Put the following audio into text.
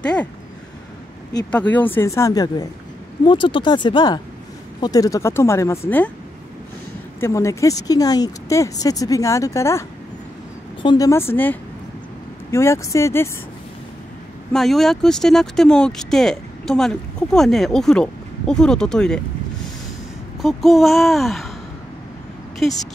で、1泊4300円。もうちょっと経てばホテルとか泊まれますね。でもね、景色がいいくて設備があるから混んでますね。予約制です。まあ予約してなくても来て泊まる。ここはね、お風呂とトイレ。ここは景色。